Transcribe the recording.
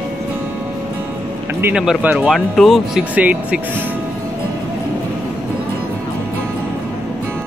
வண்டி நம்பர் பாரு, 12686.